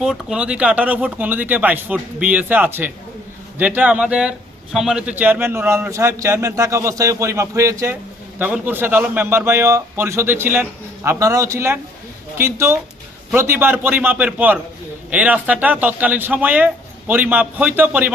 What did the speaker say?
Foot, কোনো দিকে 18 foot, কোনো দিকে 22 ফুট বিএসএ আছে, যেটা আমাদের সম্মানিত চেয়ারম্যান নুর আলম সাহেব চেয়ারম্যান থাকা অবস্থায় পরিমাপ হয়েছে। তখন খুরশেদ আলম মেম্বার ভাইও পরিষদে ছিলেন, আপনারাও ছিলেন। কিন্তু প্রতিবার পরিমাপের পর এই রাস্তাটা তৎকালীন সময়ে পরিমাপ হইতো।